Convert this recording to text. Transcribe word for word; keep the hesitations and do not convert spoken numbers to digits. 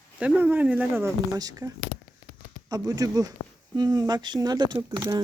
Değil mi Ömer, neler alalım başka? Abucu bu. Hmm, bak şunlar da çok güzel.